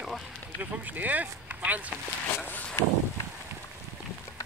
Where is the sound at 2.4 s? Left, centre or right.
Left.